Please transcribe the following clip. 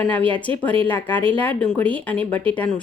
બનાવ્યા છે ભરેલા કારેલા, ડુંગળી અને બટેટાનું.